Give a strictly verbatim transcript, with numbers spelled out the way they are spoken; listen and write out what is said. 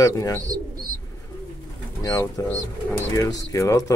Srebrniak miał te angielskie loto.